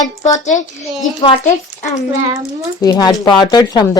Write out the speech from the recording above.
Departed We had parted from the.